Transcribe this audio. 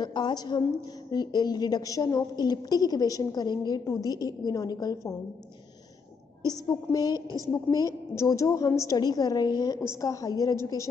आज हम reduction of elliptic equation करेंगे to the canonical form. इस बुक में जो जो हम स्टडी कर रहे हैं उसका हायर एजुकेशन।